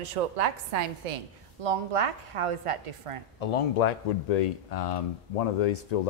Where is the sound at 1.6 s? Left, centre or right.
Right.